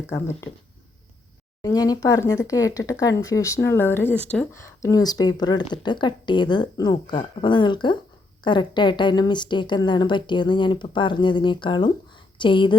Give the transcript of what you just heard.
എടുക്കാൻ പറ്റും. ഞാനീ പറഞ്ഞത് കേട്ടിട്ട് കൺഫ്യൂഷൻ ഉള്ളവർ just news paper എടുത്തിട്ട് കട്ട് ചെയ്ത് നോക്കുക. അപ്പോൾ നിങ്ങൾക്ക് കറക്റ്റായിട്ട് അതിന്റെ മിസ്റ്റേക്ക് എന്താണ് പറ്റിയതെന്ന് ഞാനിപ്പോൾ പറഞ്ഞതിനേക്കാളും ചെയ്ത്.